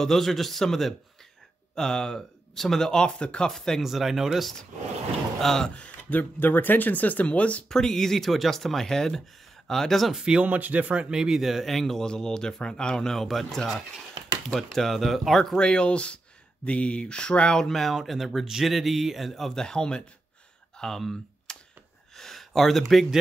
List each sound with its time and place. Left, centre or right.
0.0 s speech: centre
3.8 s speech: centre
5.4 s speech: centre
5.7 s speech: left
7.7 s speech: centre
10.1 s speech: centre
10.4 s speech: right
11.1 s speech: centre; by 17.6 s left
17.6 s speech: centre
19.5 s speech: centre
22.1 s a sound: centre